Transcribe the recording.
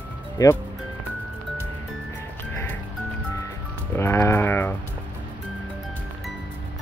Yep. Wow.